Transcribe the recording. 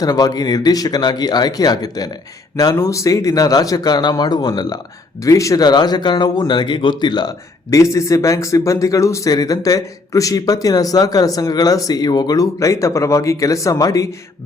ನೂತನವಾಗಿ ನಿರ್ದೇಶಕನಾಗಿ ಆಯ್ಕೆಯಾಗಿದ್ದೇನೆ. ನಾನು ಸೇಡಿನ ರಾಜಕಾರಣ ಮಾಡುವವನಲ್ಲ, ದ್ವೇಷದ ರಾಜಕಾರಣವೂ ನನಗೆ ಗೊತ್ತಿಲ್ಲ. ಡಿಸಿಸಿ ಬ್ಯಾಂಕ್ ಸಿಬ್ಬಂದಿಗಳು ಸೇರಿದಂತೆ ಕೃಷಿ ಪತ್ತಿನ ಸಹಕಾರ ಸಂಘಗಳ ಸಿಇಒಗಳು ರೈತ ಪರವಾಗಿ ಕೆಲಸ ಮಾಡಿ.